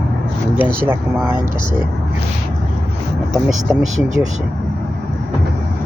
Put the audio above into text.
Nandyan sila kumain kasi matamis-tamis yung juice eh.